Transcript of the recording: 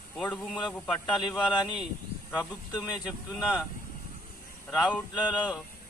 పోడు భూములకు పట్టాలు ఇవ్వాలని ప్రభుత్వమే చెప్తున్న రావుట్లలో.